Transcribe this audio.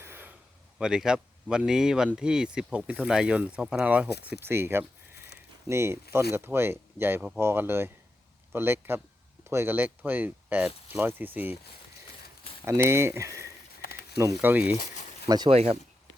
สวัสดีครับ วันนี้วันที่ 16 มิถุนายน 2564 ครับ นี่ต้นกับถ้วยใหญ่พอๆกันเลย ต้นเล็กครับ ถ้วยก็เล็กถ้วย 800 ซีซี อันนี้หนุ่มเกาหลีมาช่วยครับ